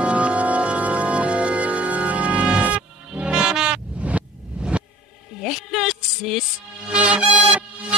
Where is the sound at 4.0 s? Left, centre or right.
Right.